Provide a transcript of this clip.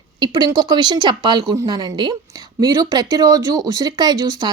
ఇప్పుడు ఇంకొక విషయం చెప్పాలనుకుంటున్నానండి. మీరు ప్రతిరోజు ఉసిరికాయ జ్యూస్.